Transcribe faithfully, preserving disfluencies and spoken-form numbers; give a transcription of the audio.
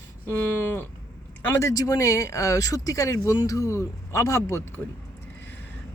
আমাদের জীবনে সত্যিকারের বন্ধু অভাব বোধ করি।